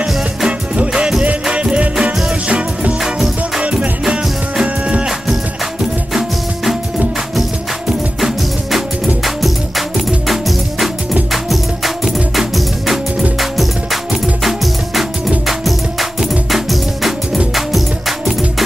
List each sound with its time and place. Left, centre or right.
0.5 s music: centre
3.0 s music: centre
3.6 s music: right
6.1 s music: centre
8.7 s music: centre
14.4 s music: centre